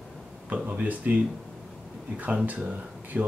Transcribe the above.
But obviously, it can't cure.